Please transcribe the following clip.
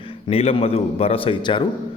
నీలం మధు భరోసా ఇచ్చారు.